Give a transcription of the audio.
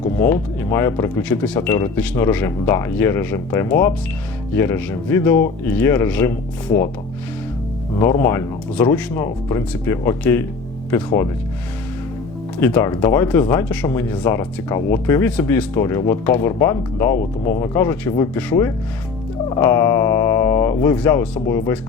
Mode і має переключитися теоретично режим. Да, є режим таймлапс, є режим відео і є режим фото. Нормально, зручно, в принципі, окей, підходить. І так, давайте, знаєте, що мені зараз цікаво? От уявіть собі історію. От Powerbank, да, от, умовно кажучи, ви пішли, ви взяли з собою весь.